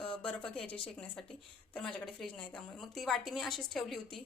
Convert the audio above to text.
बर्फ घ्यायचे शेकण्यासाठी, तर माझ्याकडे फ्रीज नाही, त्यामुळे मग ती वाटी मी अशीच ठेवली होती.